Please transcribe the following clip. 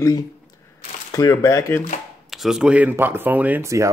Clear backing. So let's go ahead and pop the phone in, see how